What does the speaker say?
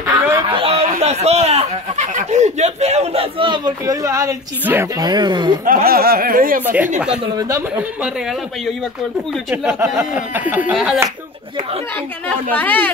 Yo esperaba una soda. Yo esperaba una soda porque yo iba a dar el chilate. Sí, pajero. Me decía, Martín, y cuando lo vendamos, te vamos a regalar. Y yo iba con el puño chilate ahí. A la gran tuncona.